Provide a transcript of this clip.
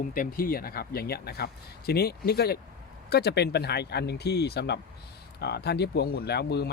เต็มที่นะครับ อย่างเงี้ยนะครับ ทีนี้นี่ ก็จะเป็นปัญหาอีกอันหนึ่งที่สำหรับ ท่านที่ปลูกองุ่นแล้วมือใหม่